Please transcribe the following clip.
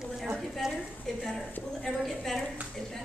Will it ever get better? It better. Will it ever get better? It better.